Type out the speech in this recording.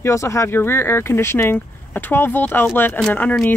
You also have your rear air conditioning, a 12-volt outlet, and then underneath